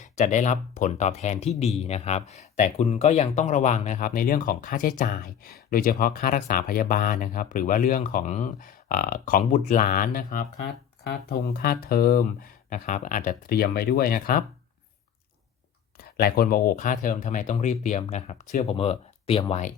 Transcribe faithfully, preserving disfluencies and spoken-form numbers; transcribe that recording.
จะได้รับผลตอบแทนที่ดีนะครับ แต่คุณก็ยังต้องระวังนะครับในเรื่องของค่าใช้จ่าย โดยเฉพาะค่ารักษาพยาบาลนะครับ หรือว่าเรื่องของเออของบุตรหลานนะครับ ค่าค่าทงค่าเทอมนะครับ อาจจะเตรียมไว้ด้วยนะครับ หลายคนบอกโอ้ค่าเทอมทำไมต้องรีบเตรียมนะครับ เชื่อผมเถอะเตรียมไว้